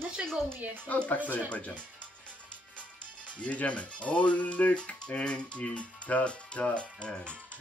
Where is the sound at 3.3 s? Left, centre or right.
Left.